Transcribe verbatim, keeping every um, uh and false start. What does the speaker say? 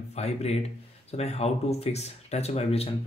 Vibrate. So मैं how to fix touch vibration.